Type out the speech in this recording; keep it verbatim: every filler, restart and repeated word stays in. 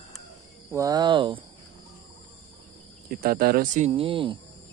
Wow. Kita taruh sini.